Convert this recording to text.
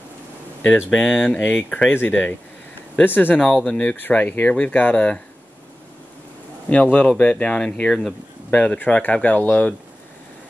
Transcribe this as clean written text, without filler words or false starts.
It has been a crazy day. This isn't all the nukes right here. We've got a little bit down in here in the bed of the truck. I've got a load.